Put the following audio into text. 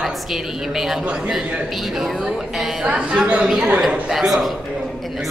At Skatie, man. Be you and meet the best people in this.